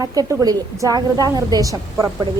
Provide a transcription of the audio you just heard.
അണക്കെട്ടുകളിൽ ജാഗ്രതാ നിർദ്ദേശം പുറപ്പെടുവിച്ചു.